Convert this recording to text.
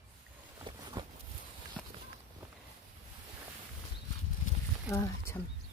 아, 참.